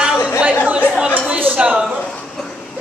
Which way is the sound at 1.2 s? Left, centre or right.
Right.